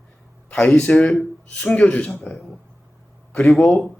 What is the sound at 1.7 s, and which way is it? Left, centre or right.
Speech, centre.